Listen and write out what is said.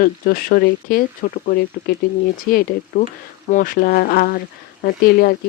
জস্য রেখে ছোট করে একটু কেটে নিয়েছি। এটা একটু মশলা আর তেলে আর কি।